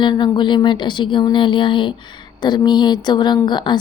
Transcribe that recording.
Rangoli mat अशी घेऊन आली आहे. तर मी हे चौरंग.